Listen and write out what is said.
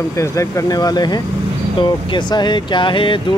हम test drive करने वाले हैं, तो कैसा है क्या है दूर।